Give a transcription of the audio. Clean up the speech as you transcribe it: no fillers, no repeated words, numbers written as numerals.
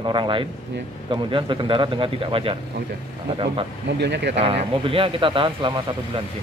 Orang lain, kemudian berkendara dengan tidak wajar. Oke. Nah, ada 4. Mobilnya kita tahan ya? Mobilnya kita tahan selama 1 bulan.